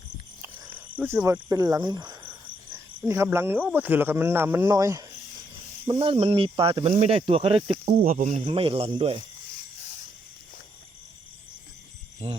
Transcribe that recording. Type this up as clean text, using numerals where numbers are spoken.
รู้สึกว่าเป็นหลัง นี่ครับหลังนี้โอ้บ่ถือแล้วครับมันน้ำมันน้อย มันน่ามันมีปลาแต่มันไม่ได้ตัวเขาเรียกจะกู้ครับผมไม่หลั่นด้วย